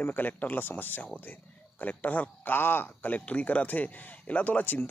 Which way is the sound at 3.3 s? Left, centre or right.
Left.